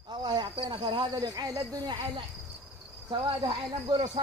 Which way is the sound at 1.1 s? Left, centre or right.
Right.